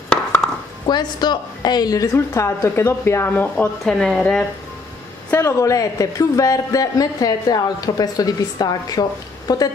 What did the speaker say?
Questo è il risultato che dobbiamo ottenere. Se lo volete più verde mettete altro pesto di pistacchio. Potete